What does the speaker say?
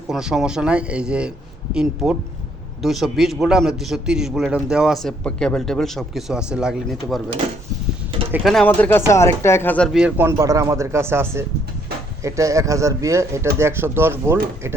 কোনো সমস্যা নাই। এই যে ইনপুট 220 ভোল্ট, আমরা 230 ভোল্ট এটা দেওয়া আছে, কেবল টেবল সব কিছু আছে, লাগলে নিতে পারবেন। এখানে আমাদের কাছে আরেকটা 1000 বিয়ের কনভার্টার আমাদের কাছে আছে। এটা 1000 বিয়ে, এটা দিয়ে 110 ভোল্ট, এটা।